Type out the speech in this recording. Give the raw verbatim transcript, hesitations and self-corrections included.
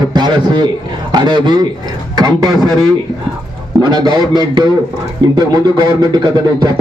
Policy అనేది compulsory మన government, ఇంతకు ముందు గవర్నమెంట్ కదా నేను చెప్ప.